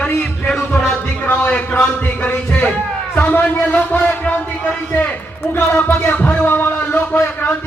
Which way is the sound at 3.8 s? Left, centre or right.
Centre.